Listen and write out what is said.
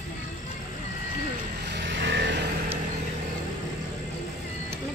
(no speech)